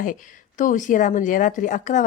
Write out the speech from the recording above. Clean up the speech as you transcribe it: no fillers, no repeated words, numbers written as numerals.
आहे. तो उशिरा म्हणजे रात्री 11.